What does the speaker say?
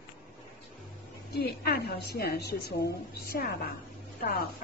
第二条线是从下巴到。